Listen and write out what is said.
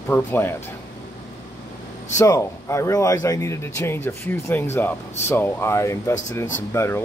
per plant. So I realized I needed to change a few things up. So I invested in some better